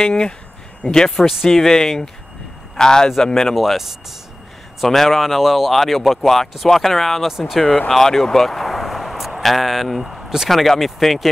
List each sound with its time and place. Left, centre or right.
0.0 s a man's voice: centre
3.5 s speech: centre
7.2 s speech: centre
7.6 s speech: left
7.9 s speech: centre